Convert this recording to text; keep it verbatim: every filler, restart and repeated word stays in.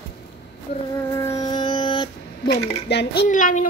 Bom. Dan inilah minum.